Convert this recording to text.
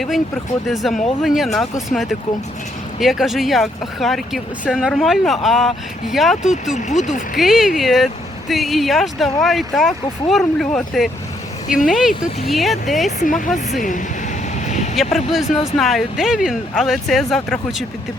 Гривень приходить замовлення на косметику. Я кажу, як Харків, все нормально, а я тут буду в Києві, ти і я ж давай так оформлювати. І в неї тут є десь магазин. Я приблизно знаю, де він, але це я завтра хочу піти.